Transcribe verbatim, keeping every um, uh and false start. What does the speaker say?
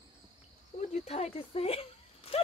What you try to say?